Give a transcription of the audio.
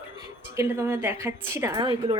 চিকেনটা তোমাদের দেখাচ্ছি, দাঁড়াও এগুলো।